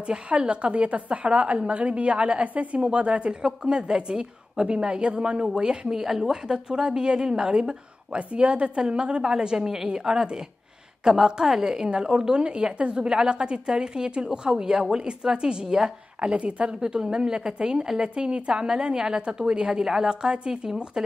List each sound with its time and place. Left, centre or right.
0.5 s a woman's voice: right
2.4 s speech: right
2.8 s a woman's voice: right
5.9 s a woman's voice: centre
6.4 s a woman's voice: right
8.1 s a woman's voice: right
10.1 s a woman's voice: centre
11.4 s a woman's voice: centre
11.7 s a woman's voice: right
16.2 s a woman's voice: right
16.8 s a woman's voice: right
18.1 s a woman's voice: right
19.8 s a woman's voice: centre
20.1 s a woman's voice: right